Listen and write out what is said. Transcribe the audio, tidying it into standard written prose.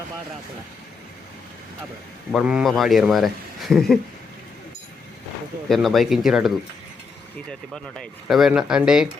Burma ಪಾಡಿಯರ್ ಮಾರೆ. ಎನ್ನ bike ಇಂಚಿ ರಟದು. ಈ ಸರ್ತಿ ಬರ್ನೋಟ ಆಯ್ತು. ರವೆಣ್ಣ ಅಂಡೆ.